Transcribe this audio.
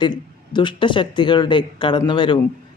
ദുഷ്ടശക്തികളുടെ കടന്നുവരവും.